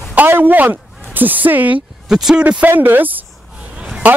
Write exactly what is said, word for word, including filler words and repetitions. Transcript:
I want to see the two defenders. I